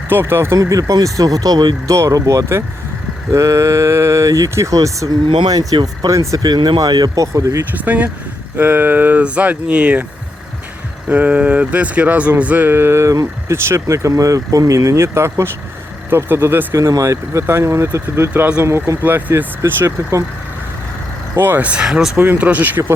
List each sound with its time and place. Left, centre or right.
0.1 s speech: right
1.9 s speech: right
5.2 s speech: right
5.5 s speech: right
6.1 s speech: right
7.9 s speech: centre
11.1 s speech: centre
16.7 s speech: right
21.3 s speech: right
21.7 s speech: centre
22.2 s speech: right